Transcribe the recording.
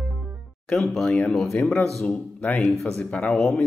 Campanha Novembro Azul dá ênfase para homens.